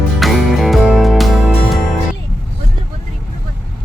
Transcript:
ಬಂದ್ರು ಬಂದ್ರು, ಇಬ್ರು ಬಂದ್ರು.